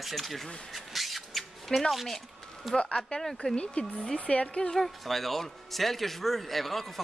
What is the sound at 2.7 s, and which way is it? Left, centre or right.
Speech, centre.